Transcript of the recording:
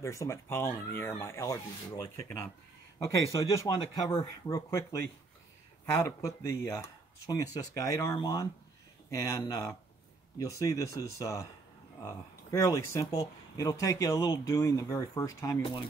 There's so much pollen in the air, my allergies are really kicking up. Okay, so I just wanted to cover real quickly how to put the SwingAssist guide arm on. And you'll see this is fairly simple. It'll take you a little doing the very first time you want to